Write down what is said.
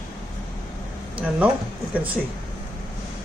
And now you can see.